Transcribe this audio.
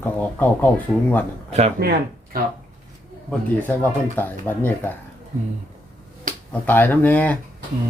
ก็ออก990งวดนั้น ครับ แม่น ครับ บ่ตีใส่ว่าเพิ่นตายบัดนี้ก็ อืม เอาตายน้ำแน่ อื